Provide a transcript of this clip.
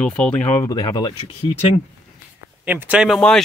Folding, however, but they have electric heating. Infotainment wise,